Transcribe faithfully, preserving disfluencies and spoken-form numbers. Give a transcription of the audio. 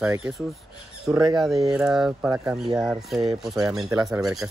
De que sus, sus regaderas para cambiarse, pues obviamente las albercas.